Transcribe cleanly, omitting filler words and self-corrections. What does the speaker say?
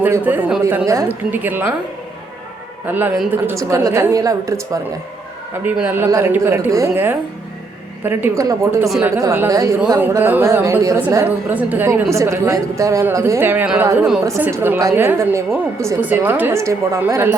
எடுத்து நம்ம திறந்து கிண்டிக்கிடலாம். நல்லா வெந்துக்கிட்டு சிக்கனில் தண்ணியெல்லாம் விட்டுருச்சு பாருங்க. அப்படி நல்லா பரட்டி பரட்டி விடுங்க. பரட்டி குக்கரில் போட்டு விசில் எடுக்கலாங்க. இருந்தாலும் கூட நம்ம 50% 60% கறி வெந்த பிறகு இதுக்கு தேவையான அளவு நம்ம உப்பு சேர்த்துக்கலாங்க. வெந்தோடனேவும் உப்பு சேர்த்துக்கலாம். ஃபஸ்ட்டே போடாமல்.